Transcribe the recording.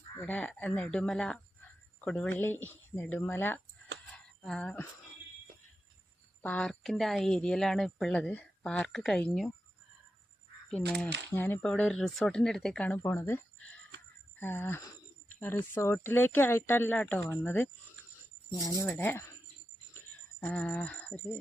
ഇവിടെ നെടുമല, കൊടുവള്ളി നെടുമല പാർക്കിന്റെ ആ ഏരിയയിലാണ് ഇപ്പോൾ ഉള്ളത്. പാർക്ക് കഴിഞ്ഞു. പിന്നെ ഞാനിപ്പോൾ ഇവിടെ ഒരു റിസോർട്ടിന്റെ അടുത്തേക്കാണ് പോണത്. റിസോർട്ടിലേക്കായിട്ടല്ല കേട്ടോ വന്നത്. ഞാനിവിടെ ഒരു